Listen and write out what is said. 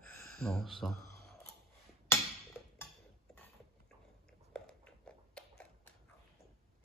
Non so.